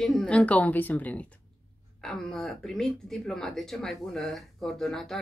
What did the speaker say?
Încă un vis împlinit. Am primit diploma de cea mai bună coordonatoare.